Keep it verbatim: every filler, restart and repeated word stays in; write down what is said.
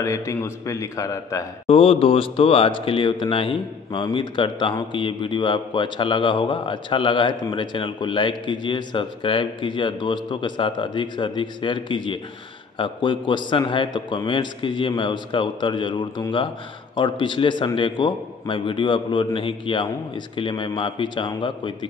Rating उस पर लिखा रहता है। तो दोस्तों आज के लिए उतना ही। मैं उम्मीद करता हूं कि ये वीडियो आपको अच्छा लगा होगा। अच्छा लगा है तो मेरे चैनल को लाइक कीजिए, सब्सक्राइब कीजिए और दोस्तों के साथ अधिक से अधिक शेयर कीजिए। कोई क्वेश्चन है तो कमेंट्स कीजिए, मैं उसका उत्तर ज़रूर दूंगा। और पिछले संडे को मैं वीडियो अपलोड नहीं किया हूं, इसके लिए मैं माफ़ी चाहूँगा। कोई दिक्कत।